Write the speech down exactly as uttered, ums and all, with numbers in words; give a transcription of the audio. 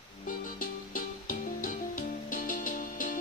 (no speech)